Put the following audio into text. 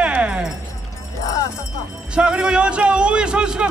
자, 그리고 여자 5위 선수가.